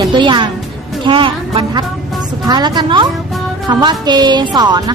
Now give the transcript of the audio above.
ยนตัวอย่างแค่บรรทัดสุดท้ายแล้วกันเนาะคำว่าเกสรนะ